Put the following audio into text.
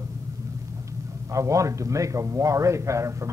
I wanted to make a moire pattern from